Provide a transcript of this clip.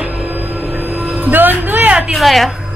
Don't do ya, Tila ya.